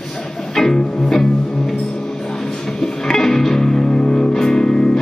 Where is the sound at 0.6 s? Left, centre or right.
Centre.